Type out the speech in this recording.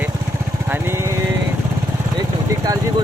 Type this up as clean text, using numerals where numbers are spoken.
आणि एक मोठी काळजी.